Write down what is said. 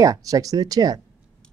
Yeah, 6 to the 10th.